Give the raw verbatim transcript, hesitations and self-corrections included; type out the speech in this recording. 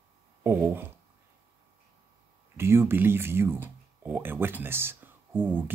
Or do you believe you or a witness who will